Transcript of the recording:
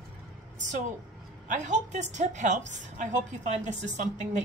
So I hope this tip helps. I hope you find this is something that